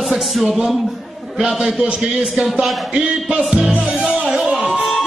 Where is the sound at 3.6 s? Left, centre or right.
Right.